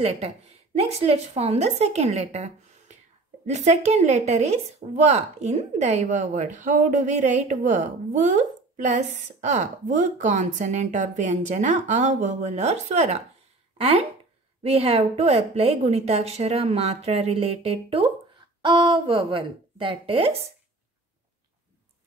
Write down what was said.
Letter. Next, let's form the second letter. The second letter is Va in Daiva word. How do we write Va? V plus A. V consonant or Vyanjana, A vowel or Swara. And we have to apply Gunitakshara Matra related to A vowel. That is